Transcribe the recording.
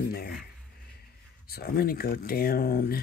In there. So I'm going to go down.